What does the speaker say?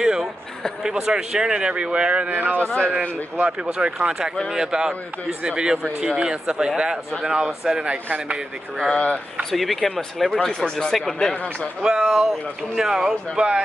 People started sharing it everywhere, and then all of a sudden, a lot of people started contacting me about using the video for TV and stuff like that. So then all of a sudden, I kind of made it a career. So you became a celebrity for the second day? Well, no, but.